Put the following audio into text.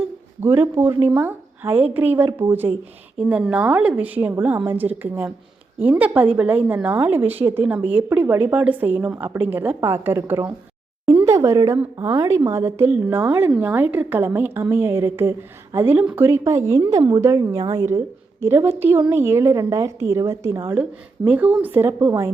குரு பூர்ணிமா, ஹயக்ரீவர் பூஜை, இந்த 4 விஷயங்களும் அமைஞ்சிருக்குங்க. இந்த பதிவில் இந்த 4 விஷயத்தையும் நம்ம எப்படி வழிபாடு செய்யணும் அப்படிங்கிறத பார்க்க இருக்கிறோம். இந்த வருடம் ஆடி மாதத்தில் 4 ஞாயிற்றுக்கிழமை அமைய இருக்கு. அதிலும் குறிப்பாக இந்த முதல் ஞாயிறு 21/7/2024 மிகவும் சிறப்பு வாய்ந்த.